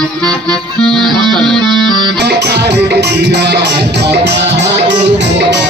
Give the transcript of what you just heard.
তারেক জিয়ার কথা।